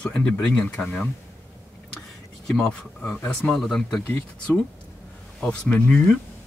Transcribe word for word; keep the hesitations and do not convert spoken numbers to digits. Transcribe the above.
Zu Ende bringen kann. Ja. Ich gehe mal auf, äh, erstmal, dann, dann gehe ich dazu, aufs Menü.